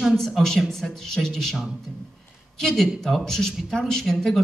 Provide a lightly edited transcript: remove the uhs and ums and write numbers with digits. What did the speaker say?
1860, kiedy to przy szpitalu świętego